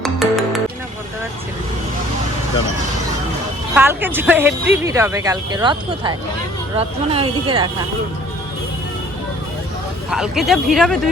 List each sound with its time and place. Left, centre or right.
0.0 s music: centre
3.8 s speech: centre
10.1 s speech: centre